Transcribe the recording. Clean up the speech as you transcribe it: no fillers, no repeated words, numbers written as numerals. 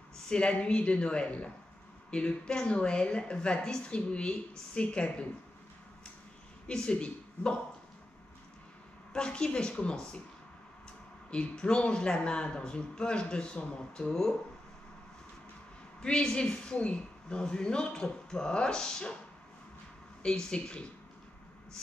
C'est la nuit de Noël et le Père Noël va distribuer ses cadeaux. Il se dit, bon, par qui vais-je commencer ? Il plonge la main dans une poche de son manteau, puis il fouille dans une autre poche et il s'écrie :